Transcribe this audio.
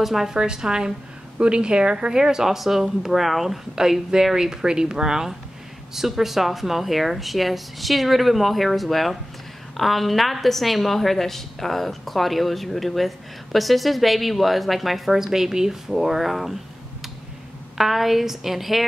Was my first time rooting hair. Her hair is also brown, a very pretty brown, super soft mohair. She's rooted with mohair as well. Not the same mohair that Claudia was rooted with, but since this baby was like my first baby for eyes and hair.